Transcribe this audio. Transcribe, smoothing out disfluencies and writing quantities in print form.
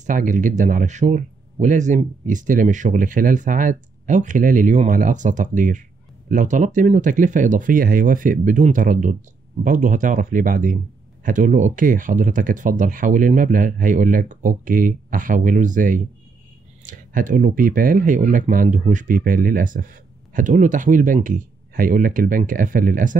مستعجل جدا على الشغل ولازم يستلم الشغل خلال ساعات أو خلال اليوم على أقصى تقدير. لو طلبت منه تكلفة إضافية هيوافق بدون تردد، برضه هتعرف ليه بعدين. هتقول له okay حضرتك اتفضل حول المبلغ، هيقول لك okay أحوله إزاي؟ هتقول له PayPal، هيقول لك ما عندهوش PayPal للأسف. هتقول له تحويل بنكي، هيقول لك البنك قفل للأسف.